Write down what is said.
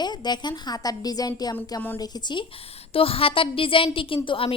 দেখেন হাতার ডিজাইনটি আমি কেমন রেখেছি। তো হাতার ডিজাইনটি কিন্তু আমি